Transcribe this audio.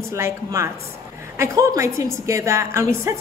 Like maths. I called my team together and we set